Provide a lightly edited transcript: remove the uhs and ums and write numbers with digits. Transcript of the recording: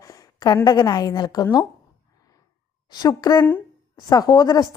കണ്ടകനായി നിൽക്കുന്നു. ശുക്രൻ സഹോദര.